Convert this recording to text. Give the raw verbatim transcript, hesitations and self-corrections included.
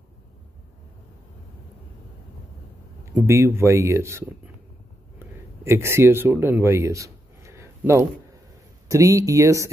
Be Y years old. X years old and Y years. Now three years.